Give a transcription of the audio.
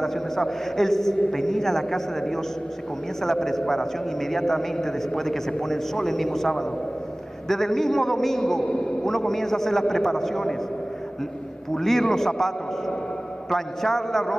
De sábado. El venir a la casa de Dios, se comienza la preparación inmediatamente después de que se pone el sol el mismo sábado. Desde el mismo domingo uno comienza a hacer las preparaciones, pulir los zapatos, planchar la ropa.